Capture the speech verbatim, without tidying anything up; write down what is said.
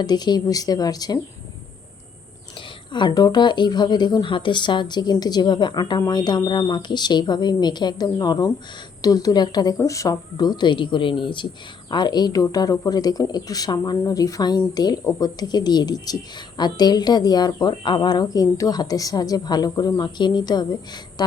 দেখেই বুঝতে পারছেন। আর ডোটা এইভাবে দেখুন হাতের সাহায্যে কিন্তু যেভাবে আটা ময়দা আমরা মাখি সেইভাবেই মেখে একদম নরম তুলতুলে একটা দেখুন সফট do তৈরি করে নিয়েছি। আর এই ডোটার ওপরে দেখুন একটু সামান্য রিফাইন তেল ওপর থেকে দিয়ে দিচ্ছি। আর তেলটা দেওয়ার পর আবারও কিন্তু হাতের সাহায্যে ভালো করে মাখিয়ে নিতে হবে।